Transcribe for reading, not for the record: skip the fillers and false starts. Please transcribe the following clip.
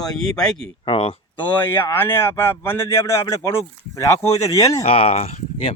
એ પાકી. તો એ આને આપણા 15 દી આપણે પડું રાખવું હોય તો રહે ને. હા. એમ.